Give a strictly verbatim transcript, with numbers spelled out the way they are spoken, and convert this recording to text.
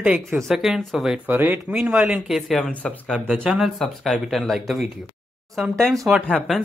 Take few seconds, so wait for it. Meanwhile, in case you haven't subscribed the channel, subscribe it and like the video. Sometimes what happens,